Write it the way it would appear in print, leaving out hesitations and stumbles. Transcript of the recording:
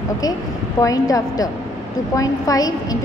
Okay, point after 2.5 into.